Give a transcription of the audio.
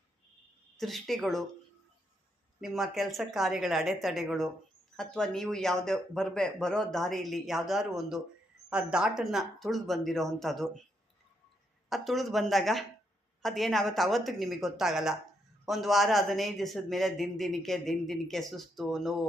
ದೃಷ್ಟಿಗಳು, ನಿಮ್ಮ ಕೆಲಸ ಕಾರ್ಯಗಳ ಅಡೆತಡೆಗಳು, ಅಥವಾ ನೀವು ಯಾವುದೇ ಬರೋ ದಾರಿಯಲ್ಲಿ ಯಾವ್ದಾದ್ರು ಒಂದು ಆ ದಾಟನ್ನು ತುಳಿದು ಬಂದಿರೋ ಅಂಥದ್ದು, ಅದು ತುಳಿದು ಬಂದಾಗ ಅದೇನಾಗುತ್ತೆ ಅವತ್ತಿಗೆ ನಿಮಗೆ ಗೊತ್ತಾಗಲ್ಲ. ಒಂದು ವಾರ 15 ದಿವಸದ ಮೇಲೆ ದಿನ ದಿನಕ್ಕೆ ದಿನ ದಿನಕ್ಕೆ ಸುಸ್ತು, ನೋವು.